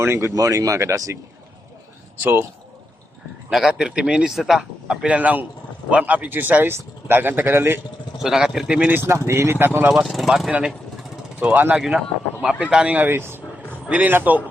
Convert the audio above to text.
Morning, good morning, mga kadasig. So, naka 30 minutes na ta. Apila lang warm up exercise, dagan ta kadali. So naka 30 minutes na, niinit na tong lawas, kumbate na ni. So ana gyud na, pag maapil ta ni nga race. Dili na to.